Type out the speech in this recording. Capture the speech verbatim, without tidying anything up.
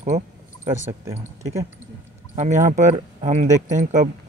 को कर सकते हो। ठीक है, हम यहाँ पर हम देखते हैं कब।